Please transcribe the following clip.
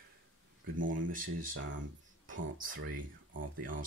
Good morning, this is part 3 of the